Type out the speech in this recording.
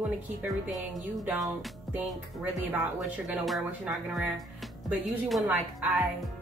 Want to keep everything. You don't think really about what you're gonna wear and what you're not gonna wear. But usually when like I